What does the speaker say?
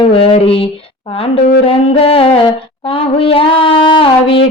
वरी पांडुरंग पाहूया.